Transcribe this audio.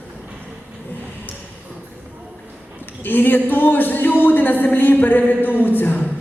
І відтож люди на землі переведуться.